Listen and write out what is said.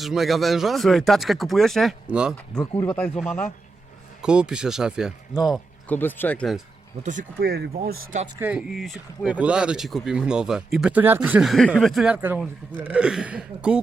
Mega węża? Słuchaj, taczkę kupujesz, nie? No. Bo kurwa ta jest złamana. Kupi się, szefie. No. Tylko bez przekleństw. No to się kupuje wąż, taczkę i się kupuje Okulary ci kupimy nowe. I betoniarkę nową się kupuje, nie? Kół.